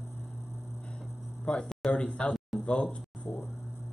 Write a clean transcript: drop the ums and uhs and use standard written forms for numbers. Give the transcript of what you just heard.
probably 30,000 votes before.